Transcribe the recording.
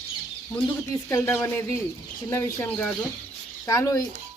ముందుకు తీసుకెళ్ళడం అనేది చిన్న విషయం కాదు. కానీ.